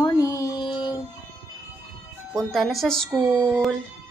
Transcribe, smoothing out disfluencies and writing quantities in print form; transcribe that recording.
Morning! Punta na sa school.